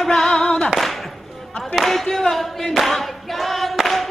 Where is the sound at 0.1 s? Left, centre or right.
Centre.